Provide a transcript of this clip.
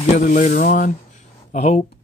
Together later on, I hope.